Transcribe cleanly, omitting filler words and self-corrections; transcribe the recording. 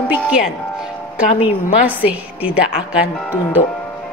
Demikian, kami masih tidak akan tunduk.